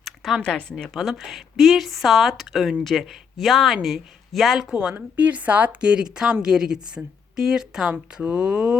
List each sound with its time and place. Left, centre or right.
0.4 s a woman's voice: centre
0.9 s speech: centre
4.7 s speech: centre